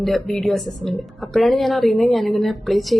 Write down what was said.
Video assessment. അപ്പോഴാണ് ഞാൻ അറിയുന്നത് ഞാനിതിനെ അപ്ലൈ.